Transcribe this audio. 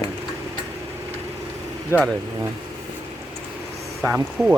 ยอดเลยนะ สามคู่